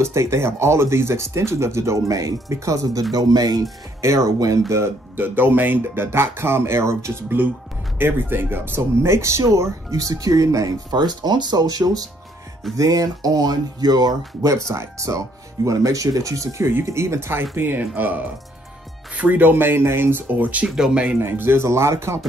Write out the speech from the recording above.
Estate, they have all of these extensions of the domain because of the domain era, when the domain, the dot-com era just blew everything up. So make sure you secure your name first on socials, then on your website. So you want to make sure that you secure. You can even type in free domain names or cheap domain names. There's a lot of companies.